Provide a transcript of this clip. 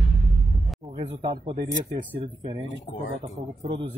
O resultado poderia ter sido diferente, porque o Botafogo produziu.